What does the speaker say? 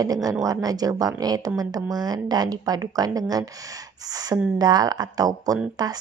Dengan warna jilbabnya ya teman-teman, dan dipadukan dengan sendal ataupun tas.